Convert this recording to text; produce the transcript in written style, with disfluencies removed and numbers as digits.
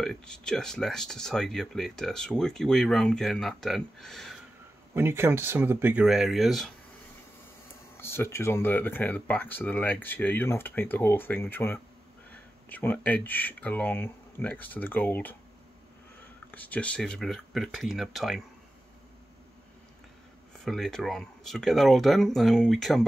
It's just less to tidy up later. So work your way around getting that done. When you come to some of the bigger areas, such as on the kind of the backs of the legs here, you don't have to paint the whole thing. You just want to edge along next to the gold, because it just saves a bit of clean up time for later on. So get that all done, and then when we come